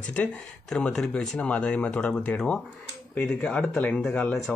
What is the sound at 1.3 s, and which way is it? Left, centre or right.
Speech, left.